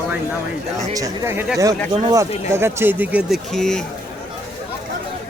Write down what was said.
আচ্ছা, যাই হোক, ধন্যবাদ। দেখাচ্ছে এইদিকে দেখি।